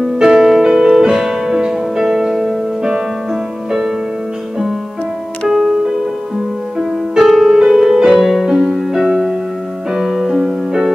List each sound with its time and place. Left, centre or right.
0.2 s music: centre
5.5 s music: centre
8.2 s music: centre
8.5 s music: centre